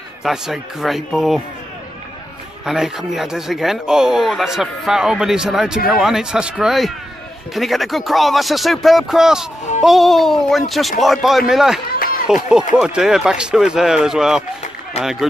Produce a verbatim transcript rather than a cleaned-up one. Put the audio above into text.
That's a great ball. And here come the others again. Oh, that's a foul, but he's allowed to go on. It's Ascray. Can he get a good cross? That's a superb cross. Oh, and just wide by Miller. Oh dear, Baxter was there as well. Uh, good.